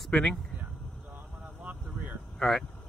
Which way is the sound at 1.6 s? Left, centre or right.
Right.